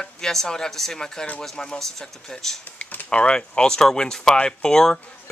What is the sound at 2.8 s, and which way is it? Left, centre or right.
Typing, left.